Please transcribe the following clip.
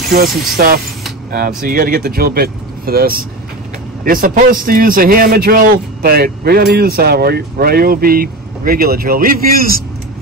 Secure some stuff. So you got to get the drill bit for this. You're supposed to use a hammer drill, but we're going to use our Ryobi regular drill. We've used